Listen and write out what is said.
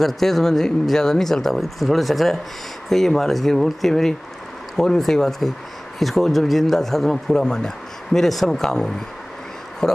अगर तेज़ में ज़्यादा नहीं चलता, इतने थोड़े चक्कर है कि ये महाराज की मूर्ति है मेरी। और भी कई बात कही, इसको जब जिंदा था तो मैं पूरा माना, मेरे सब काम हो गए। और।